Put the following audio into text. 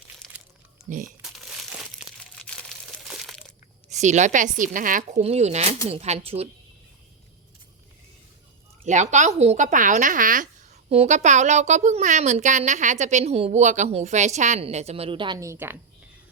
นี่ 480 นะคะ คุ้มอยู่นะ 1,000 ชุด แล้วก็หูกระเป๋านะคะ หูกระเป๋าเราก็เพิ่งมาเหมือนกันนะคะ จะเป็นหูบัวกับหูแฟชั่น เดี๋ยวจะมาดูด้านนี้กัน